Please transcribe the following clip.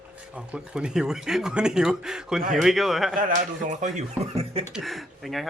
อ๋อคุณหิว คุณหิว คุณหิวอีกแล้วเหรอฮะ ได้แล้วดูทรงแล้วเขาหิว เป็นไงครับ